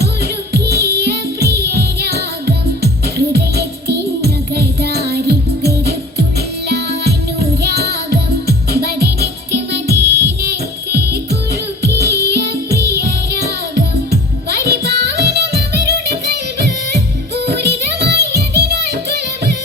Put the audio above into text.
ഒഴുക്കിയ പ്രിയരാഗം, ഹൃദയത്തിനകതാരിൽ പെരുത്തുള്ള അനുരാഗം. മദീനത്ത് മദീനത്ത് കുഴുക്കിയ പ്രിയരാഗം, പരിപാവനം അവരുടെ കൽബ് പൂരിതമായി അതിനാൽ ത്വലബ്.